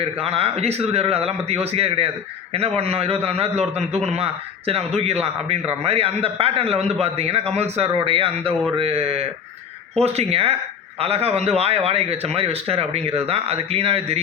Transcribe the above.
இருக்குது. ஆனால் விஜய் சேதுபதி அவர்கள் அதெல்லாம் பற்றி யோசிக்கவே கிடையாது. என்ன பண்ணணும், 24 மணி நேரத்தில் ஒருத்தனை தூக்கணுமா, சரி நம்ம தூக்கிடலாம் அப்படின்ற மாதிரி அந்த பேட்டர்னில் வந்து பார்த்தீங்கன்னா கமல் சாரோடைய அந்த ஒரு ஹோஸ்டிங்கை அழகாக வந்து வாயை வாடகைக்கு வச்ச மாதிரி வச்சிட்டாரு அப்படிங்கிறது தான் அது க்ளீனாகவே தெரியும்.